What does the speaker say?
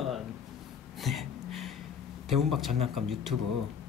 네, 대문박 장난감 유튜브.